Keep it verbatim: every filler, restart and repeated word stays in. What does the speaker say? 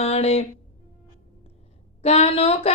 કાનો.